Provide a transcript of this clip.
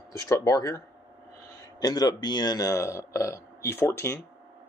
The strut bar here ended up being a E14.